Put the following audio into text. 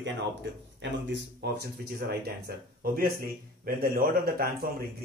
Can opt among these options which is the right answer. Obviously, when the load on the transformer increases,